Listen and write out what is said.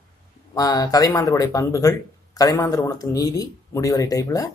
கதைமாந்தருடைய பண்புகள், கதைமாந்தர் உணர்த்தும் நீதி, முடிவரை டைப்பில்.